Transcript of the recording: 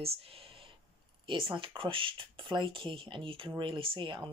It's like a crushed flaky, and you can really see it on